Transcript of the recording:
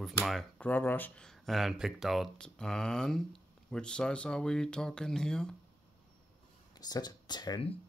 With my Grabrush and picked out, and which size are we talking here? Is that a 10?